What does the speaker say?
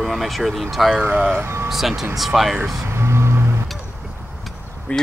We want to make sure the entire sentence fires. We